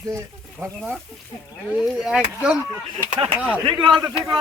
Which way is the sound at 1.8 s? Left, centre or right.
Centre.